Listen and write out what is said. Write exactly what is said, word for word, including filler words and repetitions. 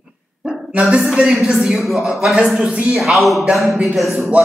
Now this is very interesting. You, one has to see how dung beetles work.